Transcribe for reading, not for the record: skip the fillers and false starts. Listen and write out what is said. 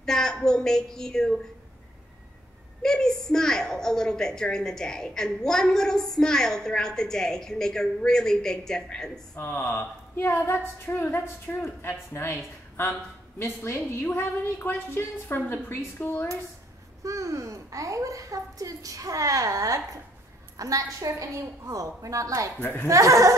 That will make you maybe smile a little bit during the day. And one little smile throughout the day can make a really big difference. Oh, yeah, that's true. That's true. That's nice. Miss Lynn, do you have any questions from the preschoolers? I would have to check. I'm not sure if any, oh, we're not live.